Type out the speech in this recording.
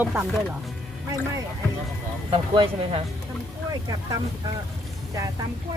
ส้มตำด้วยเหรอ ไม่ ตำกล้วยใช่ไหมคะ ตำกล้วยกับตำ จะตำกล้วย